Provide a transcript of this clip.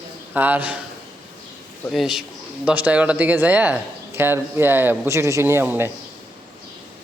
আর ওই 10টা 11টার দিকে যাইয়া খেয়ার বসে টসে নিয়ে মনে।